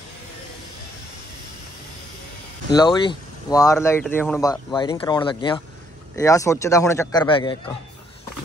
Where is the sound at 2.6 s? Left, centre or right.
Centre.